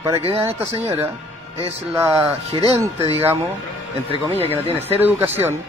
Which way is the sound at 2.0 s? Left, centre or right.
Centre.